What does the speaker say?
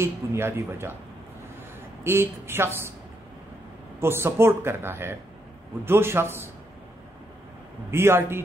एक बुनियादी वजह एक शख्स को सपोर्ट करना है, जो शख्स BRT।